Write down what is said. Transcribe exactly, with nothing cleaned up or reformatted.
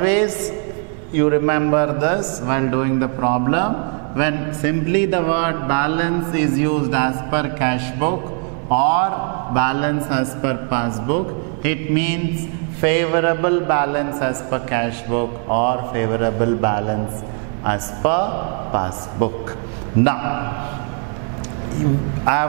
Always you remember this while doing the problem. When simply the word balance is used as per cash book or balance as per passbook, it means favorable balance as per cash book or favorable balance as per passbook. Now, I have